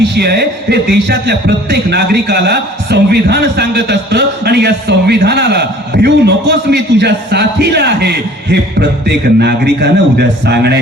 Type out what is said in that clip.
आहे हे देशातल्या प्रत्येक नागरिकाला संविधान सांगत असतं आणि या संविधानाला भिवू नकोस, मी तुझ्या साथीला आहे, हे प्रत्येक नागरिकानं उद्या सांगण्या.